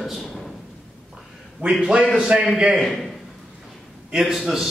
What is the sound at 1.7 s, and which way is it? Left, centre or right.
Speech, centre.